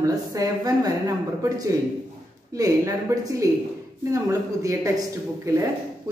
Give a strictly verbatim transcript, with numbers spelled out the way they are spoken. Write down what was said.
നമ്മൾ സെവൻ വരെ നമ്പർ പഠിച്ചു കഴിഞ്ഞു ഇല്ലേ? എല്ലാവരും പഠിച്ചില്ലേ? ഇനി നമ്മൾ പുതിയ ടെക്സ്റ്റ് ബുക്കിൽ.